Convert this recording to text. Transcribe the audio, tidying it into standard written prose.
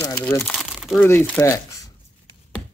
Trying to rip through these packs.